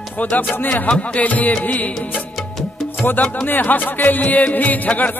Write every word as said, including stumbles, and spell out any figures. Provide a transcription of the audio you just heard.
खुद अपने हक के लिए भी, खुद अपने हक के लिए भी झगड़।